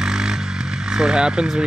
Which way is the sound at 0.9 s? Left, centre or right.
Right.